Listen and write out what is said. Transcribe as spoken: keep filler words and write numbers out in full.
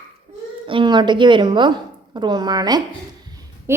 ഇങ്ങോട്ടേക്ക് വരുമ്പോൾ റൂമാണ്. ഈ.